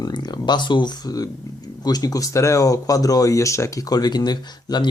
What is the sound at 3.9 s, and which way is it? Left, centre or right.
Speech, left.